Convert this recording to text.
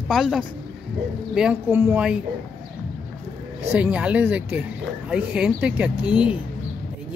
Espaldas. Vean cómo hay señales de que hay gente que aquí.